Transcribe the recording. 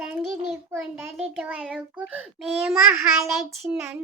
నీకు ఉండాలి. వరకు మేము హాలొచ్చినాను.